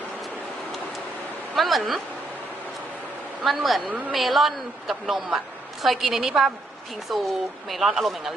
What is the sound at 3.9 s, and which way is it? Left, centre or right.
Speech, right.